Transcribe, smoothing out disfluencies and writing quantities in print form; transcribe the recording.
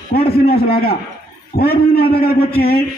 కోట శ్రీనివాస్ లాగా కోట శ్రీనివాస్ దగ్గరకు వచ్చి.